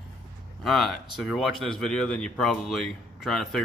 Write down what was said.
Alright, so if you're watching this video, then you're probably trying to figure